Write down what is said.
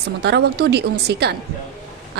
Sementara waktu diungsikan.